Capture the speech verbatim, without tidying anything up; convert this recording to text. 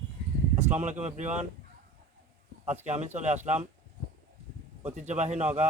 আসসালামু আলাইকুম এভরিওয়ান, আজকে আমি চলে আসলাম ঐতিহ্যবাহী নওগাঁ।